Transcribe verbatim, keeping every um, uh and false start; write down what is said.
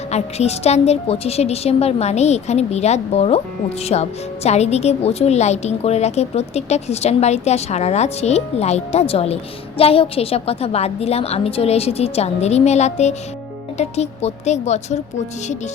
আর খ্রিস্টানদের পঁচিশে ডিসেম্বর মানেই এখানে বিরাট বড় উৎসব। চারিদিকে প্রচুর লাইটিং করে রাখে প্রত্যেকটা খ্রিস্টান বাড়িতে, আর সারা রাত সেই লাইটটা জ্বলে। যাই হোক, সেই সব কথা বাদ দিলাম, আমি চলে এসেছি চান্দেরি মেলাতে। এটা ঠিক প্রত্যেক বছর পঁচিশে।